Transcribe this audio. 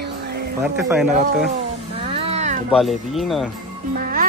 Foarte fain arată. O balerină.